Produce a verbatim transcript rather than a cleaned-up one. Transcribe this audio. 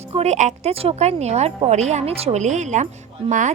করে একটা চোকার নেওয়ার পরেই আমি চলে এলাম মা।